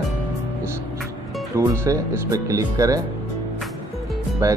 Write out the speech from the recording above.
इस टूल से इस पर क्लिक करें। बैक।